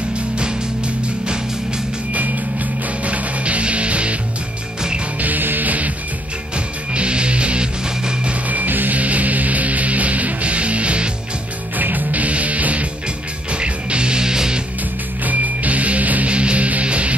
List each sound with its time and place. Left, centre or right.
3.0 s music: right
5.2 s music: right
6.5 s music: right
8.5 s music: right
11.7 s music: right; by 14.6 s centre
15.2 s music: right
16.3 s music: right